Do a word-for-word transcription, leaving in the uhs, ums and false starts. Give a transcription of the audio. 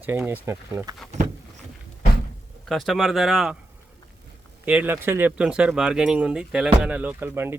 Change చేసినట్టున్నారు. Customer ధర ఏడు లక్షలు చెప్తుంది సార్, బార్గెనింగ్ ఉంది. తెలంగాణ లోకల్ బండి.